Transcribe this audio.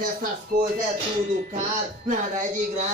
Essas coisas é tudo caro, nada é de graça.